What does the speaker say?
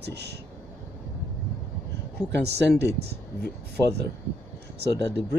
British, who can send it further so that the